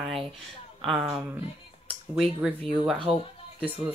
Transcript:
My wig review. I hope this was